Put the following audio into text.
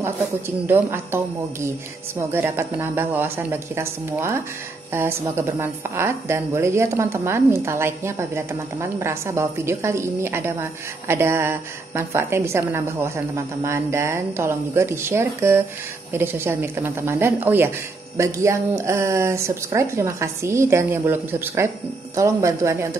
Atau kucing dom atau mogi. Semoga dapat menambah wawasan bagi kita semua. Semoga bermanfaat dan boleh juga teman-teman minta like-nya apabila teman-teman merasa bahwa video kali ini ada manfaatnya, bisa menambah wawasan teman-teman, dan tolong juga di-share ke media sosial milik teman-teman. Dan oh ya, bagi yang subscribe terima kasih, dan yang belum subscribe tolong bantuannya untuk